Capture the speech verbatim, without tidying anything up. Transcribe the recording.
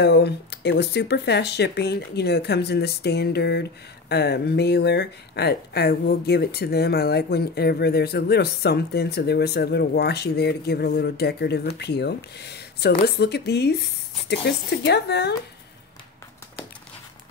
It was super fast shipping. You know, it comes in the standard uh, mailer. I, I will give it to them. I like whenever there's a little something. So there was a little washi there to give it a little decorative appeal. So let's look at these stickers together.